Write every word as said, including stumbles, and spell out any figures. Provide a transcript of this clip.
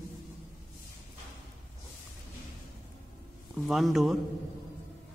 One door.